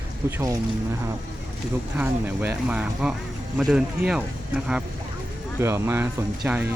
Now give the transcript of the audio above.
ผู้ชมนะครับทุกท่านเนี่ยแวะมาก็มาเดินเที่ยวนะครับ เผื่อมาสนใจ